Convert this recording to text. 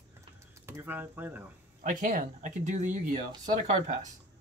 You can finally play now. I can. I can do the Yu-Gi-Oh! Set a card pass.